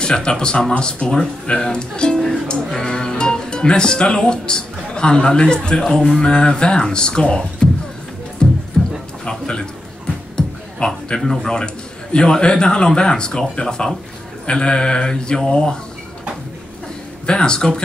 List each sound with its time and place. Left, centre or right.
0.0 s a man's voice: centre
8.4 s music: left
9.2 s a sound: centre
10.8 s a man's voice: left
17.3 s a man's voice: left